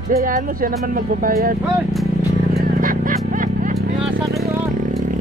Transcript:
Di, hayaan mo siya naman magbabayad. Hoy! Asa kayo ha?